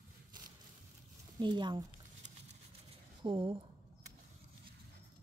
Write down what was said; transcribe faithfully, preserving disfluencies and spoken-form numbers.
นี่ยัง โห